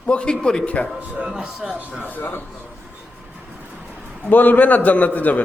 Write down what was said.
মৌখিক পরীক্ষা। বলবেন আর জান্নাতে যাবেন।